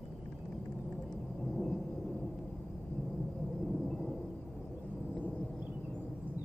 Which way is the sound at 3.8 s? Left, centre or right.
Centre.